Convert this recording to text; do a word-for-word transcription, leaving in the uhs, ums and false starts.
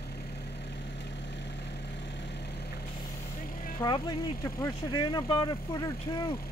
Probably need to push it in about a foot or two.